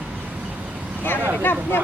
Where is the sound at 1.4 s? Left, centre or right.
Left.